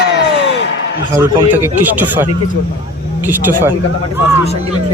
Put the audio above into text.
রূপম থেকে Christopher, Christopher.